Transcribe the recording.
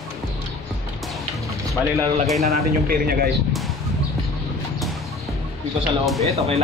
Bali, lalagay na natin yung pier niya guys. Dito sa loob. Ito, kailangan.